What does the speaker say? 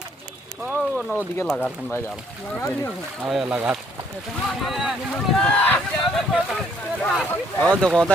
ও, ওদিকে লাগার কোন ভাই জাল। হয়, লাগার। ও দেখো।